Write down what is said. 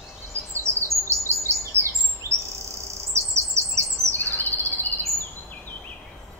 (no speech)